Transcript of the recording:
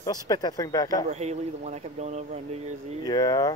They'll spit that thing back out. Remember Haley, the one I kept going over on New Year's Eve? Yeah.